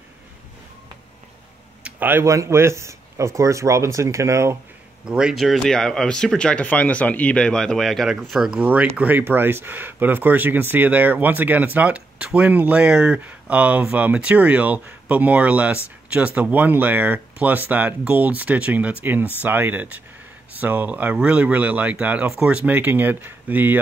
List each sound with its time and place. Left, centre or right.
1.8 s a sound: centre
2.2 s speech: right
5.0 s speech: centre
8.5 s speech: centre